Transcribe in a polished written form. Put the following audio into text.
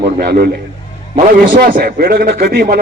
मी आलेलो आहे. मला विश्वास आहे, बेडगनं कधी मला.